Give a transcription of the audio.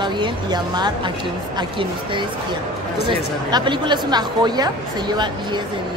Bien y amar a quien ustedes quieran. Entonces, la película es una joya, se lleva 10 de 10.